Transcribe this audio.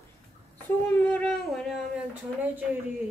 소금물은 왜냐하면 전해질이.